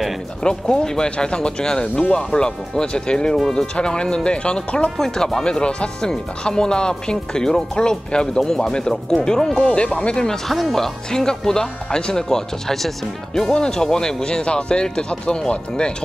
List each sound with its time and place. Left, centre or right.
0.4 s speech: centre
10.5 s speech: centre